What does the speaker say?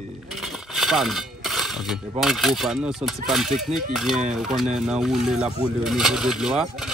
Pàn. Se pa yon gwo pàn non, se yon ti pàn teknik ki gen, ou konnen nan woule l ap woule o nivo de dlo a.